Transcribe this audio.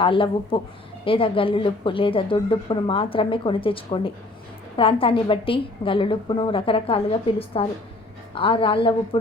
రాళ్ళ ఉప్పు లేదా గల్లులుప్పు లేదా దొడ్డుప్పును మాత్రమే కొని తెచ్చుకోండి. ప్రాంతాన్ని బట్టి గల్లులుప్పును రకరకాలుగా పిలుస్తారు. ఆ రాళ్ళ ఉప్పు.